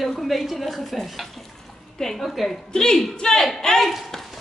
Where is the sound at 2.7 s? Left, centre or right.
Centre.